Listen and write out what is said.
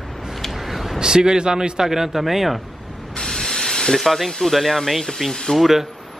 Siga eles lá no Instagram também, ó. Eles fazem tudo, alinhamento, pintura.